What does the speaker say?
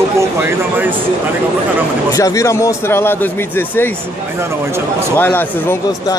Um pouco ainda, mas tá legal pra caramba. Já viram a mostra lá 2016? Ainda não, a gente não passou. Vai lá, vocês vão gostar.